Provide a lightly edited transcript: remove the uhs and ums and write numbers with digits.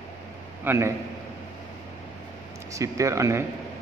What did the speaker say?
અને 70 અને.